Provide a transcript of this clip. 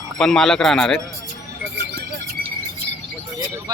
आपण मालक राहणार आहेत.